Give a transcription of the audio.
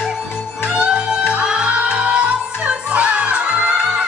啊，小。